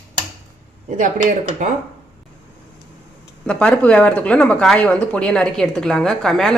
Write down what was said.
இது அப்படியே இருக்கட்டும். இந்த பருப்பு வேகிறதுக்குள்ளே நம்ம காயை வந்து பொடியை நறுக்கி எடுத்துக்கலாங்க. மேலே.